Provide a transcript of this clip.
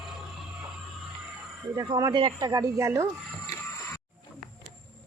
এই দেখো আমাদের একটা গাড়ি গেল।